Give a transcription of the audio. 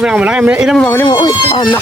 Malaki. Ilan mo ba huli mo? Uy, oh,